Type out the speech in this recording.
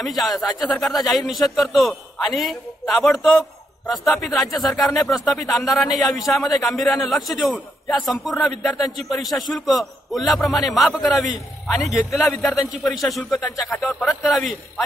आम्ही राज्य सरकारचा जाहीर निषेध करतो आणि ताबडतोब प्रस्थापित राज्य सरकारने, प्रस्थापित आमदारांनी या विषयामध्ये गांभीर्याने लक्ष देऊन या संपूर्ण विद्यार्थ्यांची परीक्षा शुल्क बोलल्याप्रमाणे माफ करावी आणि घेतलेल्या विद्यार्थ्यांची परीक्षा शुल्क त्यांच्या खात्यावर परत करावी.